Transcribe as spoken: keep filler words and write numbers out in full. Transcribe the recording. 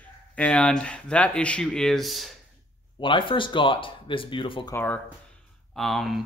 And that issue is, when I first got this beautiful car, um,